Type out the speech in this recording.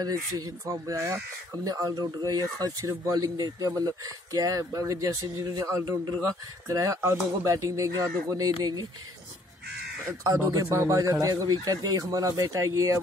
Registration form बनाया हमने allrounder का। ये खास सिर्फ बॉलिंग देखते हैं, मतलब क्या है, अगर जैसे जिन्होंने ऑलराउंडर का कराया, आधों को बैटिंग देंगे, आधों को नहीं देंगे, आधों के बाबा जाते हैं, कभी कहते हैं हमारा बेटा ये है।